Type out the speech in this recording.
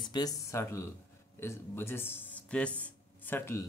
Space shuttle, বলছে space shuttle.